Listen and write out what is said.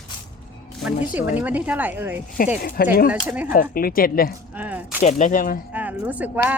วันที่ 10วันนี้วันที่เท่าไหร่เอ่ย7 7แล้วใช่ไหมคะ 6หรือ7เลย เออ 7แล้วใช่ไหม รู้สึกว่า